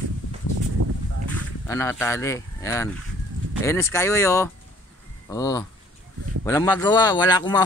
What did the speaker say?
Ah, nakatali. Ayan. Ayan yung Skyway, oh. Oh. Walang magawa. Wala akong.